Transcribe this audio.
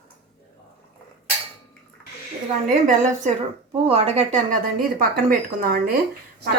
ఇదిగోండి బెల్లం సిరపు వడగట్టాను కదండి, ఇది పక్కన పెట్టుకుందామండి.